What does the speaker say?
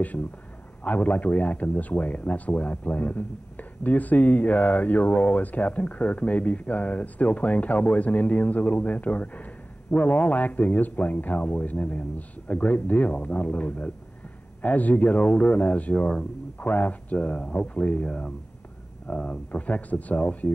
I would like to react in this way, and that's the way I play it. Do you see your role as Captain Kirk maybe still playing cowboys and Indians a little bit, or? Well, all acting is playing cowboys and Indians, a great deal, not a little bit. As you get older and as your craft hopefully perfects itself, you